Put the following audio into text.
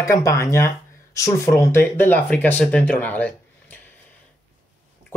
Campagna sul fronte dell'Africa settentrionale.